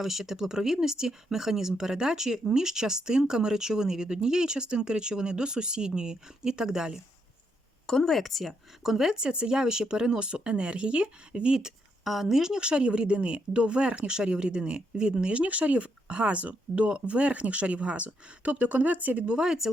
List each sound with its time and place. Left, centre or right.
0.0 s speech: centre
7.9 s speech: centre
8.1 s speech: centre
12.0 s speech: centre; by 19.4 s right
19.4 s speech: centre